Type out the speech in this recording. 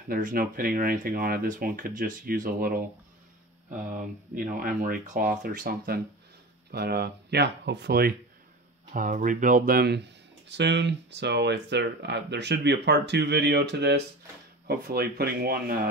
There's no pitting or anything on it. This one could just use a little, you know, emery cloth or something. But yeah, hopefully rebuild them soon. So if there should be a part 2 video to this. Hopefully putting one